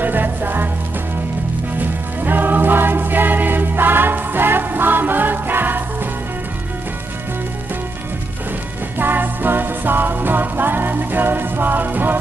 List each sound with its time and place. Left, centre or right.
0.0 s music: right
1.8 s music: right
8.9 s music: right